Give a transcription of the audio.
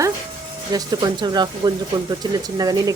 Just కొంచెం rough గుంజుకుంటూ చిన్న చిన్నగా. నేను.